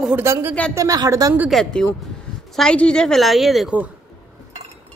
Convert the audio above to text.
हुड़दंग कहते हैं, मैं हड़दंग कहती हूँ। सारी चीज़ें फैलाई है देखो।